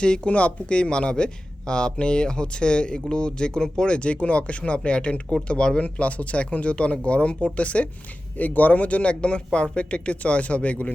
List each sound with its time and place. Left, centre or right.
0.0 s speech: left
5.8 s speech: left
8.4 s speech: left